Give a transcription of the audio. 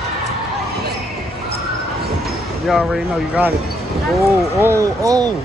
You already know you got it. Oh, oh, oh.